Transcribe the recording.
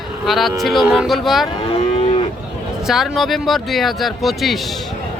আর আজ ছিল মঙ্গলবার 4 নভেম্বর 2025।